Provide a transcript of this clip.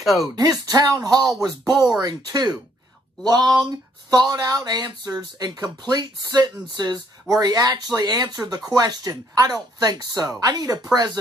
code. His town hall was boring too. Long, thought-out answers and complete sentences where he actually answered the question. I don't think so. I need a president.